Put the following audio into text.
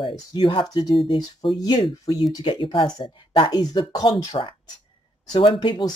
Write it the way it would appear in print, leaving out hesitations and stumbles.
You have to do this for you to get your person. That is the contract. So when people